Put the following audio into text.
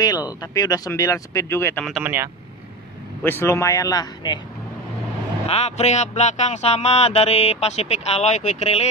Wheel, tapi udah 9 speed juga ya teman-teman ya. Wis lumayan lah nih. Hub free hub belakang sama dari Pacific Alloy Quick Release.